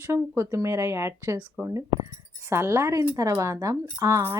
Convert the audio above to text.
కొత్తిమీర యాడ్ చేసుకోండి. చల్లారిన తర్వాత ఆ.